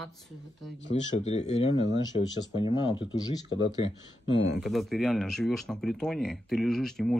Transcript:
В итоге. Слышь, вот реально, знаешь, я вот сейчас понимаю вот эту жизнь, когда ты, ну, когда ты реально живешь на притоне, ты лежишь, не можешь.